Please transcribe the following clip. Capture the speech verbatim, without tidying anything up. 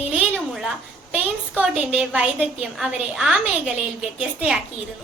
നിലയിലുമുള്ള പെയിൻസ്കോട്ടിന്റെ വൈദഗ്ധ്യം അവരെ ആ മേഖലയിൽ വ്യത്യസ്തയാക്കിയിരുന്നു.